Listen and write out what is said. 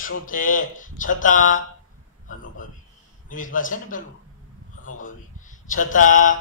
શ્રુતે છતાં અનુભવી, નિમિત્તમાં છે ને પેલું અનુભવી, છતાં.